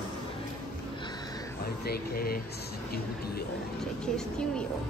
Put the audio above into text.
JK Studio。 JK Studio。